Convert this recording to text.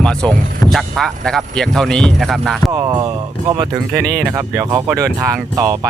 มาส่งจักพระนะครับ เพียงเท่านี้นะครับนะ ก็มาถึงแค่นี้นะครับ เดี๋ยวเขาก็เดินทางต่อไป